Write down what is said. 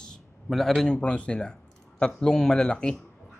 Malaki rin yung prawns nila. Tatlong malalaki.